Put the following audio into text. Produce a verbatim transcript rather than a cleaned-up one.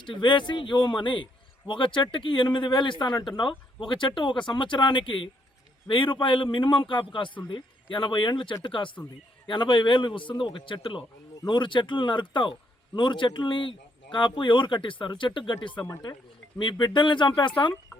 వేసి ఇవ్వమని. ఒక చెట్టుకి ఎనిమిది వేలు ఇస్తానంటున్నావు. ఒక చెట్టు ఒక సంవత్సరానికి వెయ్యి రూపాయలు మినిమం కాపు కాస్తుంది. ఎనభై ఏండ్లు చెట్టు కాస్తుంది, ఎనభై వేలు వస్తుంది ఒక చెట్టులో. నూరు చెట్లు నరుకుతావు, నూరు చెట్లని కాపు ఎవరు కట్టిస్తారు? చెట్టుకు కట్టిస్తామంటే మీ బిడ్డల్ని చంపేస్తాం.